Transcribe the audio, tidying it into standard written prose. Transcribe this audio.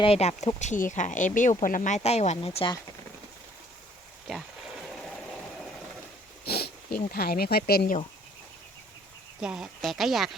ได้ดับทุกทีค่ะ เอบิวผลไม้ไต้หวันนะจ๊ะ จ้ะ ยิ่งถ่ายไม่ค่อยเป็นอยู่ แต่ก็อยาก